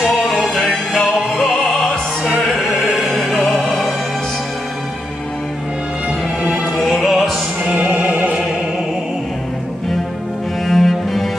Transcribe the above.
Solo tenga horas serenas tu corazón.